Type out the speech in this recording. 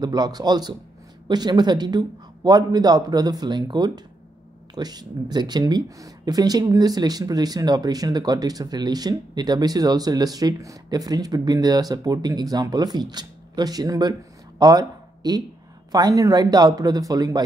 The blocks also. Question number 32. What will be the output of the following code? Question section B. Differentiate between the selection, projection and operation in the context of relation. Databases also illustrate difference between the supporting example of each. Question number R A. Find and write the output of the following.